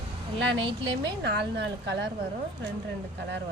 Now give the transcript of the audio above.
எல்லா நைட்லேயுமே நாலு நாலு கலர் வரும், ரெண்டு ரெண்டு கலர் வரும்.